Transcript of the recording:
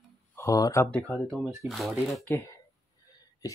और अब दिखा देता हूँ मैं इसकी बॉडी रख के।